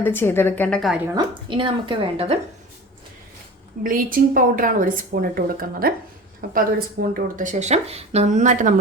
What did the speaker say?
ഇത് ചെയ്തെടുക്കേണ്ട കാര്യമാണ്. ഇനി നമുക്ക് വേണ്ടത് ബ്ലീച്ചിങ് പൗഡറാണ് ഒരു സ്പൂൺ ഇട്ട് കൊടുക്കുന്നത്. അപ്പോൾ അതൊരു സ്പൂൺ ഇട്ട് കൊടുത്ത ശേഷം നന്നായിട്ട് നമ്മൾ